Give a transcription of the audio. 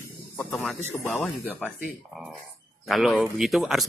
Otomatis ke bawah juga pasti. Oh. Kalau begitu harus.